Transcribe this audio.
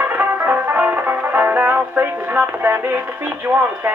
Now Satan's not the dandy to feed you on candy.